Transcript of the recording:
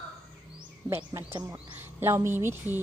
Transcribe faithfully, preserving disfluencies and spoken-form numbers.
แบตมันจะหมด เรามีวิธี